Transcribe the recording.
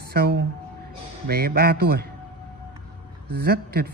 Sâu bé 3 tuổi, rất tuyệt.